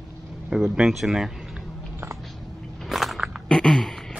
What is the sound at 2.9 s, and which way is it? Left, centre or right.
Biting, centre.